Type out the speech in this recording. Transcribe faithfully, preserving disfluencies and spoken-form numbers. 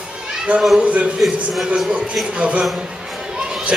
נעם אראפ דעם פופצן, הקדוש ברוך הוא, קוקן אויף אים.